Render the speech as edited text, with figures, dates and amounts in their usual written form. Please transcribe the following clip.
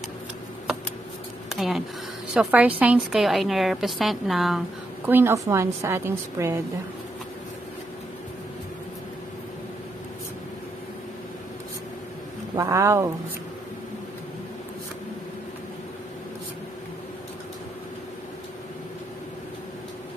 Ayan. So, fire signs kayo ay nare-represent ng Queen of Wands sa ating spread. Wow.